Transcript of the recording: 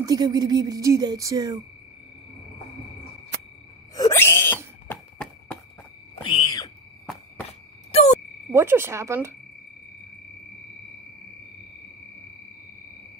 Think I'm gonna be able to do that, so. What just happened?